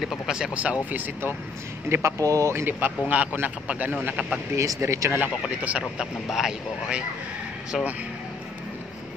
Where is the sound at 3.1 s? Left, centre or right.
Right.